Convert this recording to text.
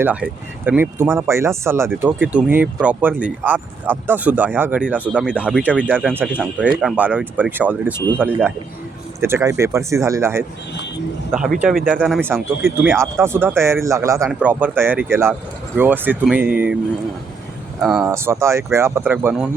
आहे. तर मी तुम्हाला पहिलाच सल्ला देतो की तुम्ही प्रॉपरली आत्तासुद्धा ह्या घडीलासुद्धा मी दहावीच्या विद्यार्थ्यांसाठी सांगतो आहे, कारण 12वीची परीक्षा ऑलरेडी सुरू झालेली आहे, त्याचे काही पेपर्सही झालेले आहेत. दहावीच्या विद्यार्थ्यांना मी सांगतो की तुम्ही आत्तासुद्धा तयारीला लागलात आणि प्रॉपर तयारी केलात, व्यवस्थित तुम्ही स्वतः एक वेळापत्रक बनवून.